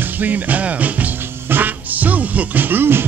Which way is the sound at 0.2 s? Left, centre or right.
Right.